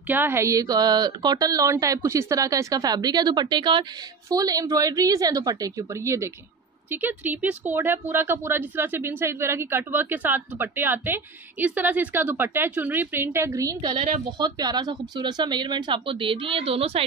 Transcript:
क्या है ये, cotton lawn type कुछ इस तरह का इसका फैब्रिक है दुपट्टे का, और फुल एम्ब्रॉयडरीज हैं दुपट्टे के ऊपर, ये देखें, ठीक है। 3 पीस कोड है पूरा का पूरा, जिस तरह से बिन सईद वगैरह की कट वर्क के साथ दुपट्टे आते हैं इस तरह से इसका दुपट्टा है। चुनरी प्रिंट है, ग्रीन कलर है, बहुत प्यारा सा खूबसूरत सा। मेजरमेंट्स आपको दे दी हैं, दोनों साइड।